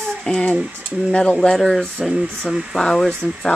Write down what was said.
and metal letters and some flowers and